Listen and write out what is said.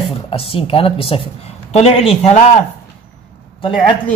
السين كانت بصفر، طلع لي ثلاث، طلعت لي.